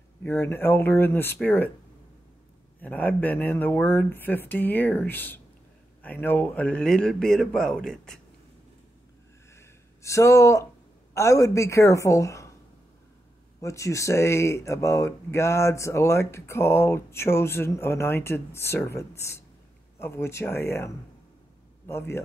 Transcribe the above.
You're an elder in the Spirit. And I've been in the Word 50 years. I know a little bit about it. So I would be careful what you say about God's elect, called, chosen, anointed servants, of which I am. Love you.